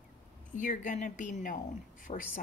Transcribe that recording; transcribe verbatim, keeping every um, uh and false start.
You're gonna be known for something.